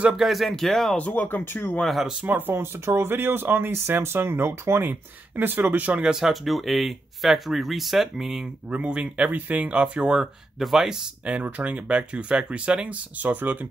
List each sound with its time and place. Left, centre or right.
0.0 s speech: centre
0.9 s speech: left
1.8 s speech: centre
2.2 s speech: right